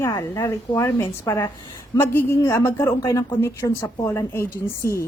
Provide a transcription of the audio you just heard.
Na requirements para magkaroon kayo ng connection sa Poland agency.